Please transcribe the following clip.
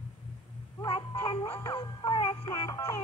What can we eat for a snack?